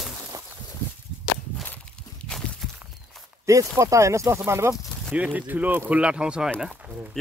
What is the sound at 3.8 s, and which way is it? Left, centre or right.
Speech, right.